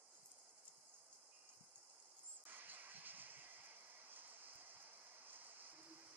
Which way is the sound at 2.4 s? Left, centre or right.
Right.